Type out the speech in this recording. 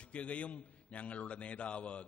യും ഞങ്ങളുടെ നേതാവ്.